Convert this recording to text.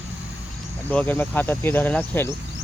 ડોગર મેં ખાતર તે ધારે નાખેલું.